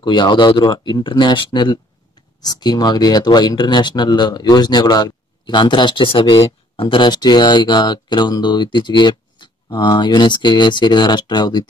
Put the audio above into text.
ಯಾವ್ದಾದ್ರು international scheme ಆಗಲಿ ಅಥವಾ ಇಂಟರ್ನ್ಯಾಷನಲ್ ಯೋಜನೆಗಳಾಗಲಿ, ಈಗ ಅಂತಾರಾಷ್ಟ್ರೀಯ ಸಭೆ, ಅಂತಾರಾಷ್ಟ್ರೀಯ ಈಗ ಕೆಲವೊಂದು ಇತ್ತೀಚೆಗೆ ಯುನೆಸ್ಕೋಗೆ ಸೇರಿದ ರಾಷ್ಟ್ರ ಯಾವುದು?